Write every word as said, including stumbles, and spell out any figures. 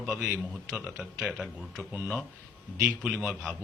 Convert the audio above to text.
বাবে এই মুহূৰ্তত আটাইতকৈ এটা গুৰুত্বপূৰ্ণ দিশ বুলি মই ভাবোঁ।